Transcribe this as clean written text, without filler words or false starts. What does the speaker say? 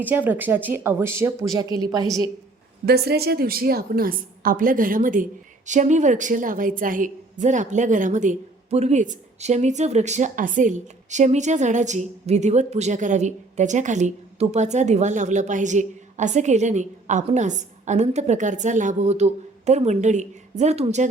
शमीच्या वृक्षाची अवश्य पूजा केली पाहिजे. दसऱ्याच्या दिवशी आपणास आपल्या घरामध्ये शमी वृक्ष लावायचा आहे. जर आपल्या घरामध्ये पूर्वीच शमीचं वृक्ष असेल, शमीच्या झाडाची विधिवत पूजा करावी. त्याच्या खाली तुपाचा दिवा लावला पाहिजे. असं केल्याने आपणास अनंत प्रकारचा लाभ होतो. तर मंडळी, जर तुमच्या